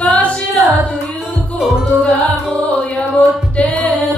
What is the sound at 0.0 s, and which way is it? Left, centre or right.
Singing, left.